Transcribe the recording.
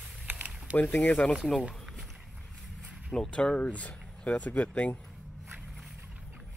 Funny thing is, I don't see no turds, so that's a good thing.